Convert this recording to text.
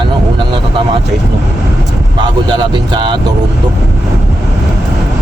Ano, unang natatamaan sa snow bago darating sa Toronto.